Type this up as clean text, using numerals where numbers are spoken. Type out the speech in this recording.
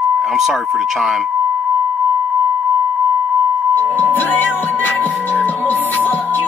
I'm sorry for the chime.